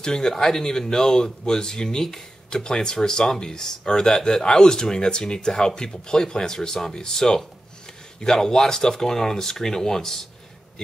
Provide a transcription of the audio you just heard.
Doing that I didn't even know was unique to Plants vs. Zombies, or that I was doing that's unique to how people play Plants vs. Zombies. So you got a lot of stuff going on on the screen at once.